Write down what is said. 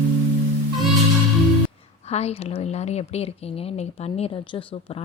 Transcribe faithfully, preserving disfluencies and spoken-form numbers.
Hi hello, எல்லோரும் எப்படி இருக்கீங்க? இன்றைக்கி பன்னீர் வச்சு சூப்பரான.